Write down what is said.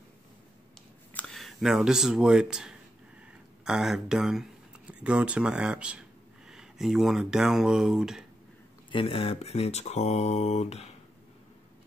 Now, this is what I have done. Go to my apps, and you want to download an app, and it's called